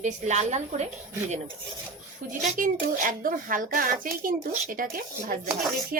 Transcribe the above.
বেশ লাল লাল করে ভেজে নেব। সুজিটা কিন্তু একদম হালকা আঁচেই কিন্তু এটাকে ভাজতে হবে। বেশি।